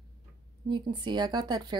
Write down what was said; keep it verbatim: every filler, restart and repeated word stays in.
You can see I got that fairly